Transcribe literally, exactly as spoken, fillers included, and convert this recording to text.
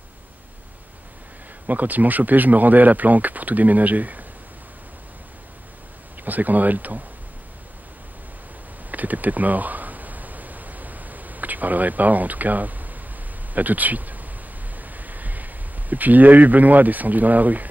Moi, quand ils m'ont chopé, je me rendais à la planque pour tout déménager. Je pensais qu'on aurait le temps. Que t'étais peut-être mort. Que tu parlerais pas, en tout cas, pas tout de suite. Et puis il y a eu Benoît descendu dans la rue.